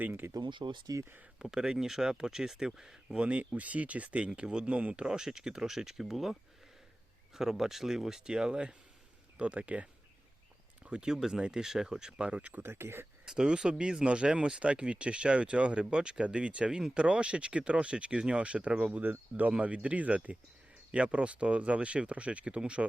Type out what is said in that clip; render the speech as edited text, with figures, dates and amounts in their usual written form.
Чистенький, тому що ось ті попередні, що я почистив, вони усі чистенькі. В одному трошечки-трошечки було хробачливості, але то таке. Хотів би знайти ще хоч парочку таких. Стою собі з ножем ось так відчищаю цього грибочка. Дивіться, він трошечки-трошечки з нього ще треба буде вдома відрізати. Я просто залишив трошечки, тому що